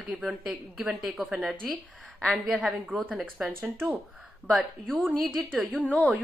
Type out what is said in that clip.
Give and take of energy, and we are having growth and expansion too. But you need it, you know.